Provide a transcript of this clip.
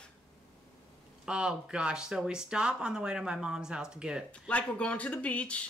Oh, gosh. So we stop on the way to my mom's house to get... Like we're going to the beach.